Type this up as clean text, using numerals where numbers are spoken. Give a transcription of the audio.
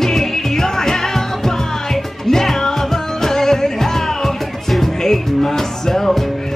Need your help, I never learned how to hate myself.